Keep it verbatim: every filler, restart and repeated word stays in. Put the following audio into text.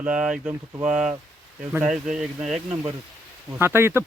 एकदम फुटवा, साईज एकदम एक नंबर. आता इथं.